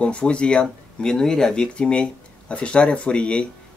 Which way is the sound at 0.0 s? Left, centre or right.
Left.